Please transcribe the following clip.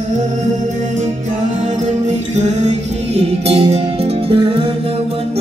นาฬิกามันไม่เคยขี้เกียจเดินและวัน